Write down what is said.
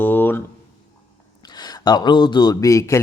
আউযু।